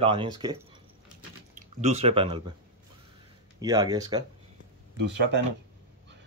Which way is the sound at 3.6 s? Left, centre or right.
Centre.